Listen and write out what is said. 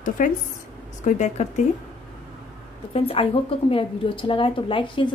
तो फ्रेंड्स इसको भी बैक करते हैं। तो friends I hope आपको मेरा वीडियो अच्छा लगा है तो लाइक शेयर।